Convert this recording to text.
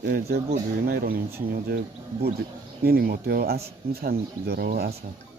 Je vote rinai rao ni bsing yo je vote nini mote yo bsa jora wo asa.